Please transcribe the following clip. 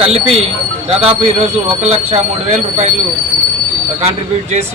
కలిపి దాదాపు ఈరోజు 1,03,000 రూపాయలు కాంట్రిబ్యూట్ చేసి.